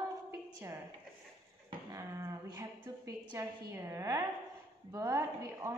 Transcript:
picture. Nah, we have two picture here, but we